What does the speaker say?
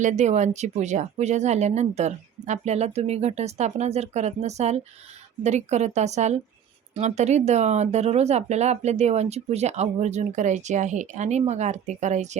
आपल्या देवांची पूजा. पूजा झाल्यानंतर आपल्याला तुम्ही घटस्थापना जर करत नसाल तरी करत असाल तरी दररोज आपल्याला आपल्या देवांची पूजा आवर्जून करायची आहे आणि मग आरती करायची.